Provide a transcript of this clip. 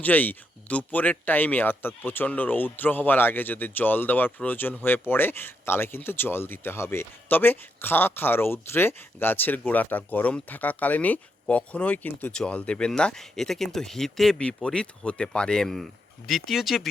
অনুযায়ী দুপুরের টাইমে অর্থাৎ প্রচণ্ড রৌদ্র হওয়ার আগে যদি জল দেওয়ার প্রয়োজন হয়ে পড়ে তাহলে কিন্তু জল দিতে হবে। তবে খাঁ খাঁ রৌদ্রে গাছের গোড়াটা গরম থাকাকালীনই কখনোই কিন্তু জল দেবেন না, এতে কিন্তু হিতে বিপরীত হতে পারে। দ্বিতীয় যে